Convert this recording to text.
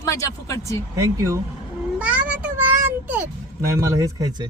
मजा फुकटची. Thank you. बाबा, तुम्हाला आणते. नाही, मला हेच खायचंय.